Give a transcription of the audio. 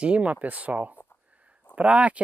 Cima, pessoal, para que